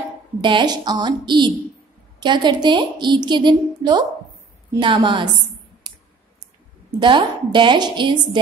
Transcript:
Dash on Eid. क्या करते हैं ईद के दिन लोग? नमाज। The dash is.